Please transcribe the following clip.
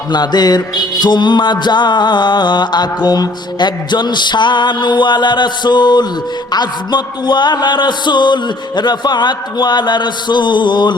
আপনাদের সুম্মা জাআকুম, একজন শানওয়ালা রাসূল, আজমতওয়ালা রাসূল, রফাতওয়ালা রাসূল।